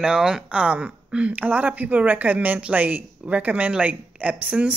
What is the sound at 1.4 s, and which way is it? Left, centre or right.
Speech, right.